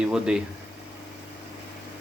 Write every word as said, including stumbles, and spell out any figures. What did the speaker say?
Води.